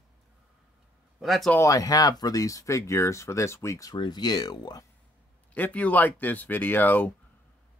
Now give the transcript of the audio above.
Well, that's all I have for these figures for this week's review. If you like this video,